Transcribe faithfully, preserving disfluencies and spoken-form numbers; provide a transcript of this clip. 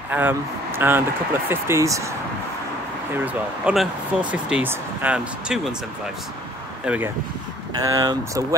Um, and a couple of fifties here as well. Oh no, four fifties and two one seven fives. There we go. Um, so.